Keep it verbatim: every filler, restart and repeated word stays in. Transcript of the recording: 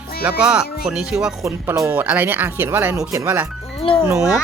แล้วก็คนนี้ชื่อว่าคนโปรดอะไรเนี่ยอ่ะเขียนว่าอะไรหนูเขียนว่าอะไร หนู หนู